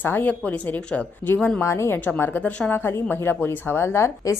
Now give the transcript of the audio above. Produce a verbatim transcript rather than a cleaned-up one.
सहाय्यक पोलीस निरीक्षक जीवन माने यांच्या मार्गदर्शनाखाली महिला पोलीस हवालदार एस.